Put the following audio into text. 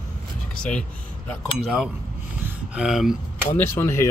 As you can see, that comes out. On this one here,